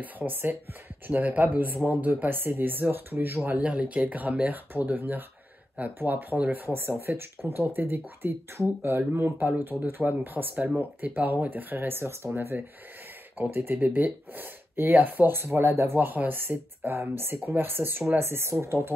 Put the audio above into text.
Français. Tu n'avais pas besoin de passer des heures tous les jours à lire les cahiers de grammaire pour apprendre le français. En fait, tu te contentais d'écouter tout le monde parle autour de toi, donc principalement tes parents et tes frères et sœurs si t'en avais quand t'étais bébé. Et à force, voilà, d'avoir ces conversations-là, ces sons que t'entendais,